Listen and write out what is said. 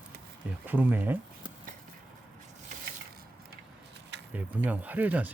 예, 구름에 예, 문양 화려하지 않습니까?